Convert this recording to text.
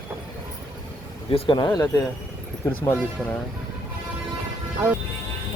తీసుకున్నా లేకపోతే తులసి మాల తీసుకున్నా?